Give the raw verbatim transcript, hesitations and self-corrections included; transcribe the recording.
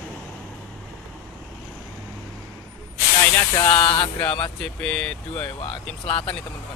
Nah, ini ada Agramas J B dua ya. Wah, tim selatan nih teman-teman.